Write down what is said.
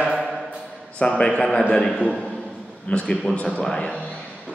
Sampaikanlah dariku meskipun satu ayat.